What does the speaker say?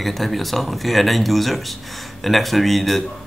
You can type it yourself, okay, and then users. The next will be the